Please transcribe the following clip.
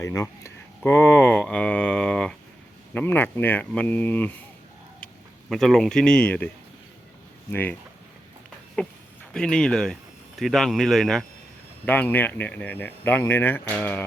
เนาะก็ น้ำหนักเนี่ยมันจะลงที่นี่อะดิ นี่ ปุ๊บที่นี่เลยที่ดั้งนี่เลยนะ ดั้งเนี่ยดั้งเนี่ยนะ